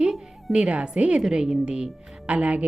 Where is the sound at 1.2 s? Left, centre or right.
Centre.